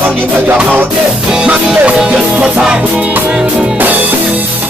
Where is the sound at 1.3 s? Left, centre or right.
Centre.